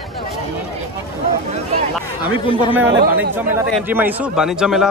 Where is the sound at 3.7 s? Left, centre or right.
Centre.